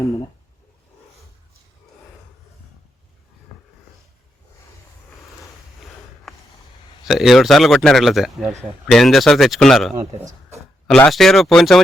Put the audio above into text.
7 సార్లు కొట్టినారు అట్లయితే. ఇప్పుడు 8 సార్లు తెచ్చుకున్నారు. లాస్ట్ ఇయర్ పోయిన సంవత్సరం.